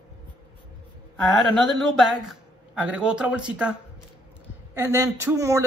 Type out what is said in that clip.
I add another little bag, agrego otra bolsita, and then two more.